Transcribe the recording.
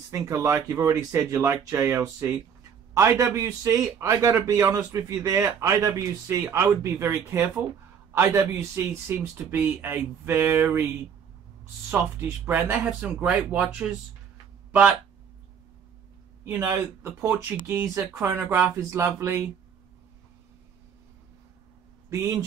Think alike. You've already said you like JLC. IWC, I got to be honest with you there. IWC, I would be very careful. IWC seems to be a very softish brand. They have some great watches, but, you know, the Portugieser chronograph is lovely. The